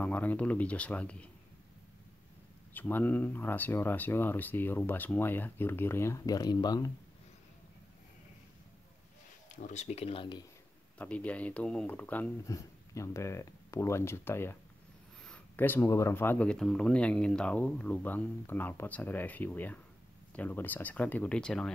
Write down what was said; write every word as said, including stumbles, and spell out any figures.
Orang-orang itu lebih jos lagi. Cuman rasio-rasio harus dirubah semua ya, gear-gearnya biar imbang. Harus bikin lagi. Tapi biayanya itu membutuhkan nyampe puluhan juta ya. Oke, semoga bermanfaat bagi teman-teman yang ingin tahu lubang knalpot Satria F U ya. Jangan lupa di subscribe, ikuti channelnya.